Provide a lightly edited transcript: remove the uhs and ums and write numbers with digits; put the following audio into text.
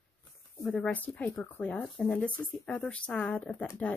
with a rusty paper clip. And then this is the other side of that